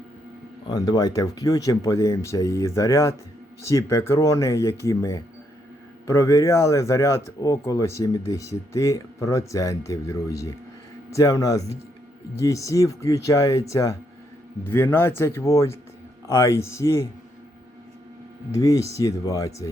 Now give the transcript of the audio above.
Он, давайте включимо, подивимося її заряд. Всі пекрони, які ми провіряли, заряд около 70%, друзі. Це у нас DC включається 12 вольт, AC 220.